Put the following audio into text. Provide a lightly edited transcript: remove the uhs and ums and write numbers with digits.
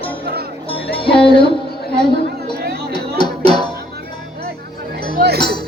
Hello, hello.